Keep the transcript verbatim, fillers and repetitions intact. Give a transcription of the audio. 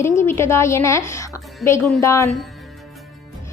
நெருங்கிவிட்டதா என வெகுண்டான்.